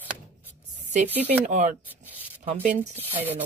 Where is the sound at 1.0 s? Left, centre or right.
Centre.